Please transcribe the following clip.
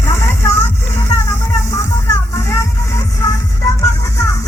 നമ്മളെ കാത്തിരുന്ന നമ്മുടെ മമ്മൂക്ക, മലയാളികളുടെ സ്വന്തം മമ്മൂക്ക.